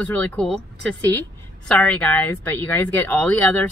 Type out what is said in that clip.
Was really cool to see. Sorry guys, but you guys get all the other